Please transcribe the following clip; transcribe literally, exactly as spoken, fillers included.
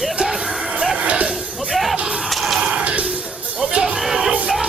Kom igen! Kom igen nu, Jonas!